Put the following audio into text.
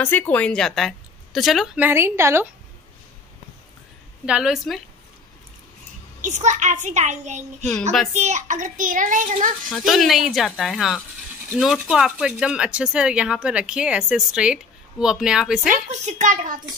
से कॉइन जाता है। तो चलो महरीन डालो डालो इसमें। इसको ऐसे डाल जाएंगे। बस। अगर 13 रहेगा ना, हाँ, तो नहीं जाता है। हाँ, नोट को आपको एकदम अच्छे से यहाँ पर रखिए ऐसे स्ट्रेट, वो अपने आप इसे सिक्का।